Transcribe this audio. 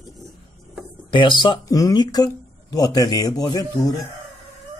Peça única do Ateliê Boaventura.